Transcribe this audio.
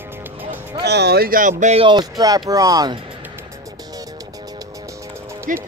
Oh, he got a big old striper on. Get